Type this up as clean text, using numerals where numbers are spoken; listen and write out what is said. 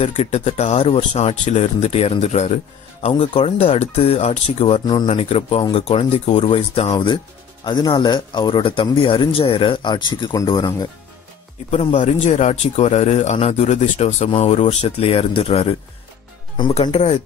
கிட்டத்தட்ட 6 வருஷம் ஆட்சியில இருந்துட்டு இறந்துடுறாரு. அவங்க குழந்தை அடுத்து ஆட்சிக்கு வரணும்னு நினைக்கிறப்போ அவங்க குழந்தைக்கு 1 வயசு தான் ஆகுது. அதனால அவரோட தம்பி அரிஞ்சயரை ஆட்சிக்கு கொண்டு வராங்க. இப்போ நம்ம அரிஞ்சயர் ஆட்சிக்கு வராரு. ஆனா துரதிருஷ்டவசமா 1 வருஷத்துல இறந்துடுறாரு. நம்ம கண்டராதித்தர்.